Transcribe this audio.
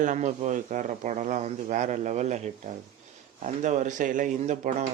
இல்லாமல் போய் உட்கார்ற படம்லாம் வந்து வேறு லெவலில் ஹிட் ஆகுது. அந்த வரிசையில் இந்த படம்.